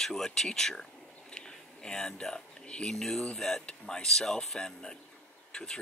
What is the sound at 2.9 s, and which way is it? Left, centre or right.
Speech, centre.